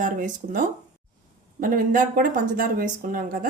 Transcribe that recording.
వేసుకుందాం. మనం ఇందాక కూడా పంచదార వేసుకున్నాం కదా.